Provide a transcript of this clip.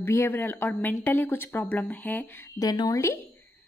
Behavioural और mentally कुछ problem है, then only.